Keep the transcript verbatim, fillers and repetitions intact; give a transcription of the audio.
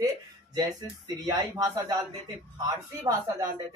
जैसे सीरियाई भाषा जानते थे, फारसी भाषा जानते थे।